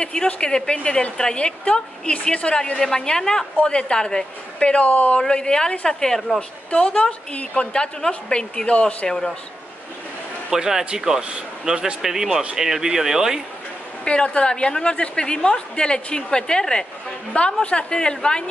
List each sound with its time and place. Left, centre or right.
0.0 s a woman's voice: centre
5.2 s a woman's voice: centre
6.7 s a woman's voice: left
10.5 s speech: centre
14.0 s a woman's voice: left